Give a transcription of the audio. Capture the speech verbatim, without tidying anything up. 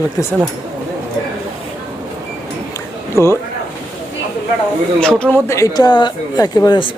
লাগতেছে না। তো ছোটোর মধ্যে এটা একেবারে।